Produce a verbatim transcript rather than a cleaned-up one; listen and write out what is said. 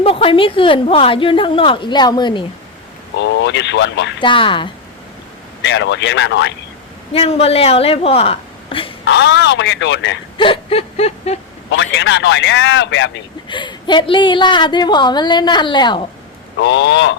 บ่ค่อยมีคืนพ่ออยู่ทางนอกอีกแล้วมื้อนี้ โอ้อยู่สวนบ่ จ้า แล้วเราบ่เถียงหน้าหน่อย ยังบ่แล้วเลยพ่อ อ้าวมาเฮ็ดโดนเนี่ยบ่มาเถียงหน้าหน่อยแล้วแบบนี้ เฮ็ดลีลาที่พ่อมันเลยนานแล้ว โอ้